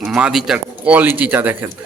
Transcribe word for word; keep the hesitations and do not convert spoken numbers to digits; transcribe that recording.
মাদিটার কোয়ালিটিটা দেখেন।